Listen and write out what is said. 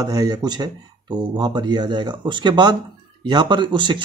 है या कुछ है तो वहाँ पर ये आ जाएगा। उसके बाद यहाँ पर उस शिक्षक।